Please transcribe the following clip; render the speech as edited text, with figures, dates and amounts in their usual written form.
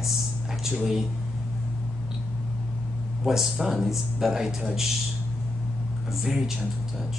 Actually, what's fun is that I touch a very gentle touch.